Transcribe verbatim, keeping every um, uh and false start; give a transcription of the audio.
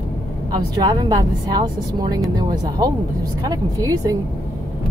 I was driving by this house this morning and there was a whole, it was kind of confusing.